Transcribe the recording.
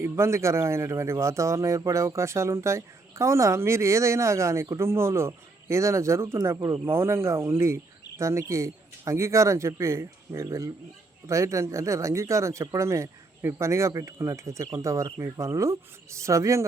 ఇబ్బందికరమైనటువంటి వాతావరణం ఏర్పడే అవకాశాలు ఉంటాయి. కావున మీరు ఏదైనా కానీ కుటుంబంలో ఏదైనా జరుగుతున్నప్పుడు మౌనంగా ఉండి దానికి అంగీకారం చెప్పి మీరు రైట్ అంటే అంగీకారం చెప్పడమే మీ పనిగా పెట్టుకున్నట్లయితే కొంతవరకు మీ పనులు సవ్యంగా.